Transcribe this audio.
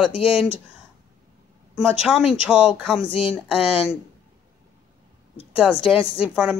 At the end, my charming child comes in and does dances in front of